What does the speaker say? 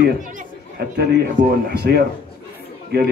حتى اللي يحبوا الحصير. قال.